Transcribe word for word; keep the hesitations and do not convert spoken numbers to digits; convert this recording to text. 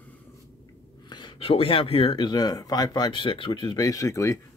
So what we have here is a five five six, which is basically